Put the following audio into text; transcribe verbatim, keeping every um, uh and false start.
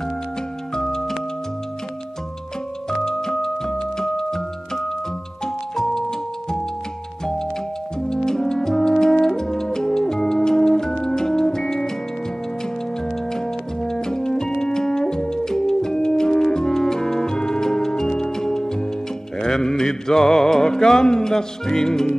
Än idag gamla spinn.